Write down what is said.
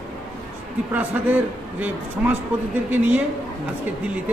তিপ্রাসাদের যে সমাজপতিদেরকে নিয়ে আজকে দিল্লিতে।